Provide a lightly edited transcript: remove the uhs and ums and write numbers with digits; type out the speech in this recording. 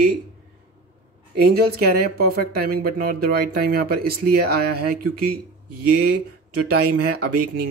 Angels कह रहे हैं perfect timing but not the right time यहाँ पर इसलिए आया है क्योंकि ये जो टाइम है अवेकनिंग।